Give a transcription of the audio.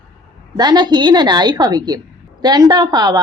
ധനഹീനനായി ഭവിക്കും. രണ്ടാം ഭാവ.